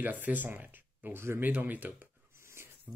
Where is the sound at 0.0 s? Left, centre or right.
Right.